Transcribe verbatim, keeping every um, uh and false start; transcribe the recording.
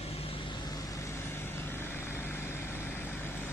(no speech)